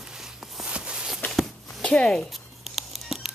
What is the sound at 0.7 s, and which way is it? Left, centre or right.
Walk, centre.